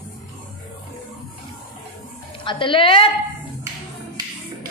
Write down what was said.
Ate Let!